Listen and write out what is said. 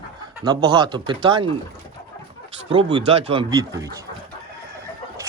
На багато питань спробую дати вам відповідь.